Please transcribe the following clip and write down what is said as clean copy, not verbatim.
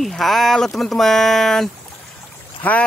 Halo teman-teman.